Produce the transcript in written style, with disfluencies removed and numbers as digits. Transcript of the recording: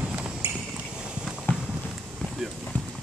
Yeah.